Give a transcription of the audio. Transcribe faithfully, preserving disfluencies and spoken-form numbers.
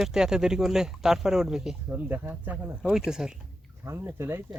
এত দেরি করলে তারপরে উঠবে কি? শোল দেখা যাচ্ছে এখন। ওই তো স্যার। সামনে চলে আসছে।